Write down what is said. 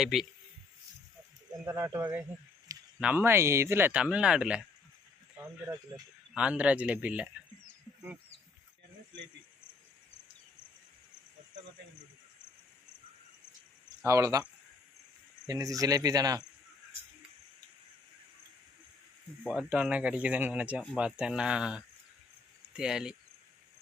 ஜிலேபி. எந்த நாட்டு வகை? நம்ம இதில் தமிழ்நாடுல. ஆந்திரா ஜிலேபி. ஆந்திரா ஜிலேபி இல்லை. ஜிலேபி. அவ்வளோதான். என்ன ஜிலேபி தானா? போட்டோன்னே கிடைக்குதுன்னு நினச்சேன், பார்த்தேன்னா தேலி.